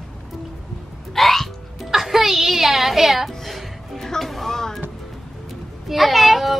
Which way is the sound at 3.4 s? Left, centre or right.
Centre.